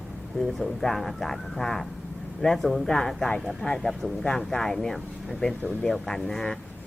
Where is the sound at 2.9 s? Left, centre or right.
Centre.